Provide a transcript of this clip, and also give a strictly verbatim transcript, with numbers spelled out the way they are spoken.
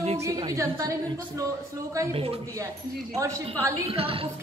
होगी क्योंकि जनता ने भी उनको स्लो स्लो का ही वोट दिया है और शेफाली का उसके।